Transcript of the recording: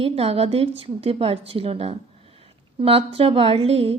নাগাদের ছুঁতে পারছিল না। মাত্রা বাড়লে।